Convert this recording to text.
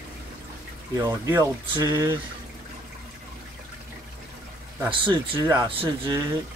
有6只，啊，4只啊，4只。